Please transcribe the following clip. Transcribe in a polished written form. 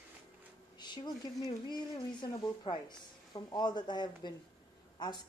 She will give me really reasonable price from all that I have been asking.